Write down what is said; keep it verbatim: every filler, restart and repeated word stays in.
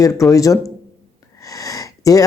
এর প্রয়োজন। এ।